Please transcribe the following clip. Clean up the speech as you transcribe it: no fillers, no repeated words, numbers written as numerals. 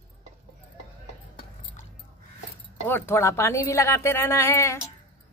और थोड़ा पानी भी लगाते रहना है।